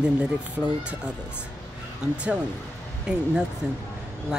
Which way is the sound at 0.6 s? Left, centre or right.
Centre.